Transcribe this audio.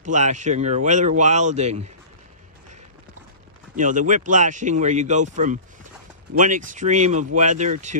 Whiplashing or weather wilding. You know, the whiplashing where you go from one extreme of weather to